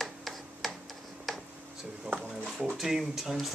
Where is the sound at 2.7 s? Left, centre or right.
Centre.